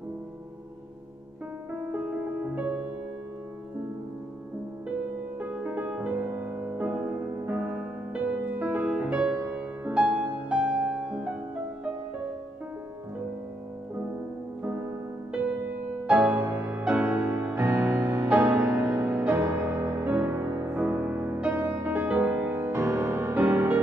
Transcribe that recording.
(no speech)